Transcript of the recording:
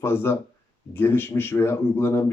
Fazla gelişmiş veya uygulanan bir